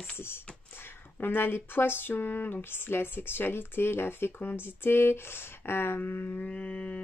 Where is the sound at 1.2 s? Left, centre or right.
Left.